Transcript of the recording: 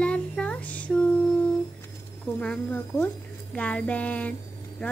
Roșu. Cum am făcut? Galben.